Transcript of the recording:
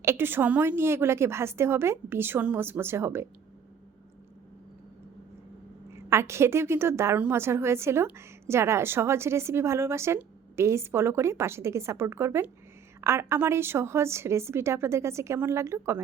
একটু সময় নিয়ে এগুলাকে ভাজতে হবে, ভীষণ মুচমুচে হবে। আর খেতেও কিন্তু দারুণ মজার হয়েছিল। যারা সহজ রেসিপি ভালোবাসেন পেজ ফলো করে পাশে থেকে সাপোর্ট করবেন। আর আমার এই সহজ রেসিপিটা আপনাদের কাছে কেমন লাগলো কমেন্ট।